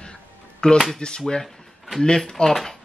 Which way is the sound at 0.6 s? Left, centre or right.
Left.